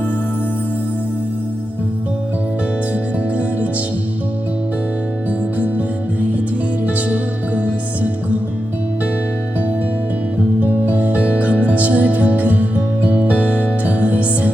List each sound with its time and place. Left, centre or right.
2.9 s music: right
5.5 s music: right
10.8 s music: right